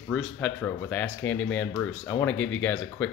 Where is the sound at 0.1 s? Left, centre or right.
Centre.